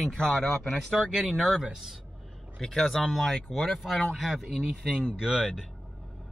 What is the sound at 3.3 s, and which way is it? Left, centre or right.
Speech, left.